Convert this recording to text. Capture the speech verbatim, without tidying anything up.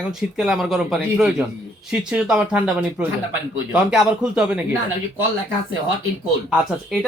এখন শীতকালে আমার গরম পানি প্রয়োজন, জি, জি, জি, জি। শীত শেষে তো আমার ঠান্ডা পানি প্রয়োজন, ঠান্ডা পানি প্রয়োজন। তখন কি আবার খুলতে হবে নাকি? না না, ওই যে কল লেখা আছে hot in cold. আচ্ছা আচ্ছা, এটা।